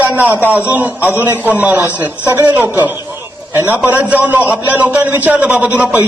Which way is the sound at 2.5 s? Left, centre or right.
Right.